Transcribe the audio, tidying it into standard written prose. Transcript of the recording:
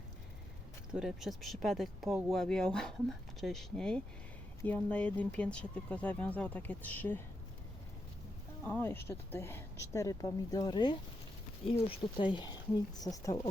które przez przypadek poogłabiałam wcześniej. I on na jednym piętrze tylko zawiązał takie trzy, o, jeszcze tutaj cztery pomidory. I już tutaj nic, został.